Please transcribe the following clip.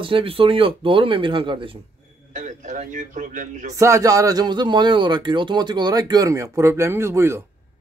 Dışında bir sorun yok. Doğru mu Emirhan kardeşim? Evet, herhangi bir problemimiz yok. Sadece aracımızı manuel olarak görüyor. Otomatik olarak görmüyor. Problemimiz buydu.